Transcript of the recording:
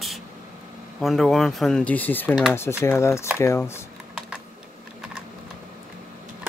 Wonder Woman from DC Spin Master, see how that scales.